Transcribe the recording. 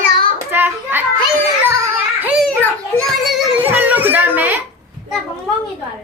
자, 아, Hello. Hello. Hello 그 다음에 나 멍멍이도 할래.